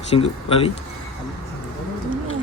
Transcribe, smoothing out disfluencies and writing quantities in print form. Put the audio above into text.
ശിങ്കു ഭാവി.